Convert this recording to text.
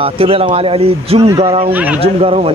त्यो बेला उहाँले अलि जुम गराउँ जुम गराउँ।